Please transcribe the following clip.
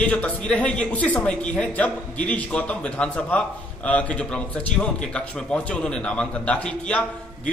ये जो तस्वीरें हैं ये उसी समय की हैं जब गिरीश गौतम विधानसभा के जो प्रमुख सचिव हैं उनके कक्ष में पहुंचे, उन्होंने नामांकन दाखिल किया।